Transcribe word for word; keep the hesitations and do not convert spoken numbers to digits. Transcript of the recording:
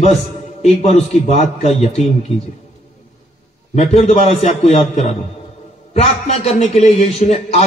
बस एक बार उसकी बात का यकीन कीजिए। मैं फिर दोबारा से आपको याद करा दूं, प्रार्थना करने के लिए यीशु ने।